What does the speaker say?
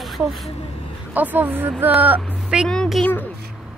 Off of the thingy.